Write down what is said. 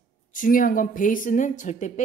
중요한 건 베이스는 절대